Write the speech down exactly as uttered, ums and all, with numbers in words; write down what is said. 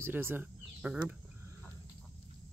Use it as a herb.